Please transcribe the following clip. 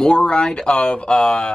More ride of